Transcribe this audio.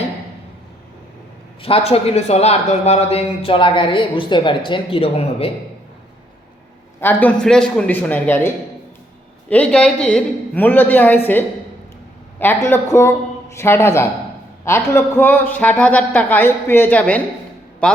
700 kilo চলা আর 10-12 দিন চলা গাড়ি, বুঝতে পারছেন কীরকম হবে। একদম ফ্রেশ কন্ডিশনের গাড়ি। এই গাড়িটির মূল্য দেওয়া হয়েছে 1,60,000। 1,60,000 টাকায় পেয়ে যাবেন।